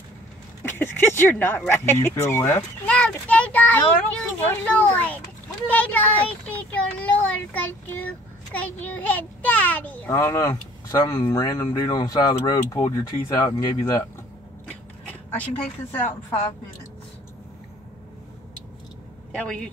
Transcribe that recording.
Because you're not right. Do you feel left? No, they die to No, I don't feel the left either. Lord. They die to the Lord because you hit Daddy. I don't know. Some random dude on the side of the road pulled your teeth out and gave you that. I can take this out in 5 minutes. Yeah, well, you.